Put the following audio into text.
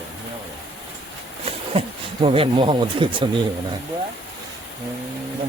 บ่แม่นมองมันถึกซำนี้บ่นะ บ่